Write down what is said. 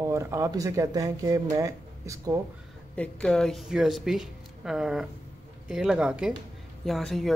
और आप इसे कहते हैं कि मैं इसको एक USB A लगा के यहाँ से।